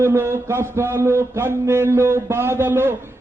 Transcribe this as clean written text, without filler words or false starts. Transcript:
కష్టాలు, కన్నీళ్లు, బాధలు.